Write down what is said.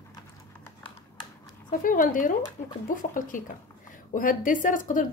صافي وغنديرو نكبو فوق الكيكه. وهاد ال dessert تقدر.